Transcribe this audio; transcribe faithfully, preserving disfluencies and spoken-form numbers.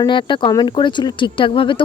একটা কমেন্ট করেছিল, ঠিকঠাকভাবে তো।